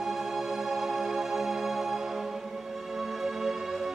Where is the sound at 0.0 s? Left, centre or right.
Centre.